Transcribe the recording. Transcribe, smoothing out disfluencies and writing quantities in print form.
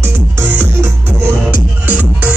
(no speech)